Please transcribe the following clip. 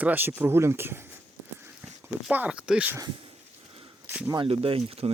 Кращі прогулянки. Коли парк, тиша. Нема людей, ніхто не.